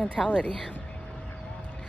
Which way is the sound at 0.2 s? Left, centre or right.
Centre.